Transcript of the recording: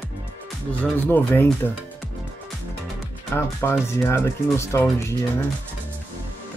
Dos anos 90. Rapaziada, que nostalgia, né?